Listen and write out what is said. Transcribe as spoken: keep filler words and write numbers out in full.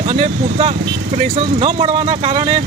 અને પૂરતા પ્રેશર ન મળવાના કારણે.